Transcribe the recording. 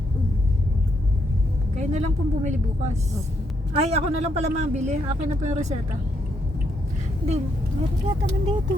Kayo na lang pong bumili bukas. Ay, ako na lang pala mabili. Akin na po yung reseta. Hindi, meron yata nandito.